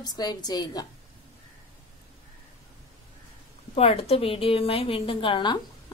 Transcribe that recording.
Subscribe ചെയ്യുക. അപ്പോൾ അടുത്ത വീഡിയോയുമായി വീണ്ടും കാണാം.